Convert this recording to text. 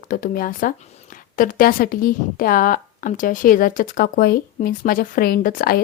तुम्ही असा. तर त्यासाठी त्या आमच्या शेजारच्याच काकू आहे, मीन्स माझ्या फ्रेंडच आहेत.